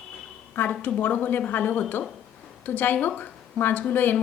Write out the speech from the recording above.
আর একটু বড় হলে ভালো হতো। তো যাই হোক, মাছগুলো এর।